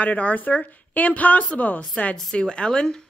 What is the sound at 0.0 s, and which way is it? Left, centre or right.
A woman's voice, left.